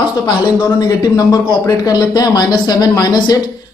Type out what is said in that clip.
तो पहले इन दोनों नेगेटिव नंबर को ऑपरेट कर लेते हैं, -7 -8।